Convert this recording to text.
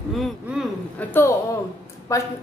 Ito, oh.